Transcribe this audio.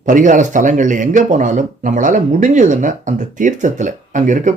பரிகார ஸ்தலங்களில் எங்கே போனாலும் நம்மளால் முடிஞ்சதுன்னா அந்த தீர்த்தத்தில் அங்கே இருக்க.